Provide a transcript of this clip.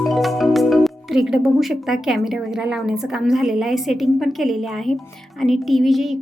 तर इकडे बघू शकता, कॅमेरा वगैरे लावण्याचं काम झालेलं आहे, सेटिंग पण केलेले आहे आणि TV जे.